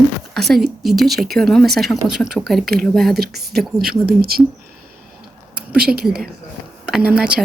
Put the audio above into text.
Aslında video çekiyorum ama mesela şu an konuşmak çok garip geliyor. Bayağıdır sizle konuşmadığım için. Bu şekilde. Annemler çağırdı.